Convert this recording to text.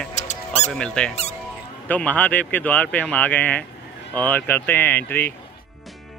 और फिर मिलते हैं। तो महादेव के द्वार पे हम आ गए हैं और करते हैं एंट्री।